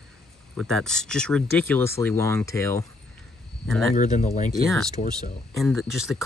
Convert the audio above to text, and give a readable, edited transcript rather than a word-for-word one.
With that just ridiculously long tail. And longer than the length of his torso. And just the